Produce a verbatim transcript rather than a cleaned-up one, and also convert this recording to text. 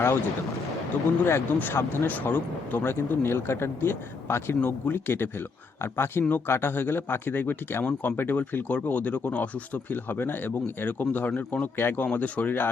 মারাও যেতে পারে। তো বন্ধুরা, একদম সাবধানের স্বরূপ তোমরা কিন্তু নেল কাটার দিয়ে পাখির নখগুলি কেটে ফেলো। আর পাখির নখ কাটা হয়ে গেলে পাখি দেখবে ঠিক এমন কমফর্টেবল ফিল করবে, ওদেরও কোনো অসুস্থ ফিল হবে না এবং এরকম ধরনের কোনো ক্র্যাকও আমাদের শরীরে।